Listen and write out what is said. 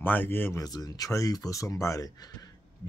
Mike Evans and trade for somebody.